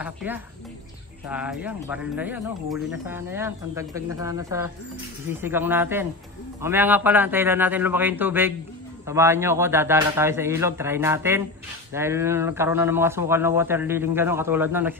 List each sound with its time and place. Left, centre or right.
0.0 s a man's voice: centre